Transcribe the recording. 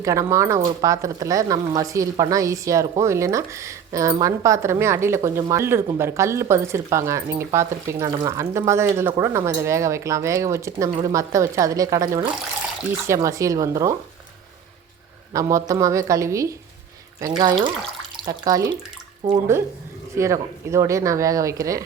கனமான ஒரு பாத்திரத்தில் நம்ம மசியல் பண்ணால் ஈஸியாக இருக்கும். இல்லைன்னா மண் பாத்திரமே அடியில் கொஞ்சம் மண் இருக்கும் பாரு, கல் பதிச்சிருப்பாங்க, நீங்கள் பார்த்துருப்பீங்கன்னா. நம்ம அந்த மாதிரி இதில் கூட நம்ம இதை வேக வைக்கலாம். வேக வச்சுட்டு நம்ம இப்படி மற்ற வச்சு அதிலே கடைஞ்சோம்னா ஈஸியாக மசியல் வந்துடும். நான் மொத்தமாகவே கழுவி வெங்காயம், தக்காளி, பூண்டு, சீரகம் இதோடய நான் வேக வைக்கிறேன்.